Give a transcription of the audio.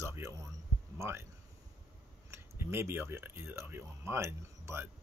Of your own mind. It may be of your own mind, but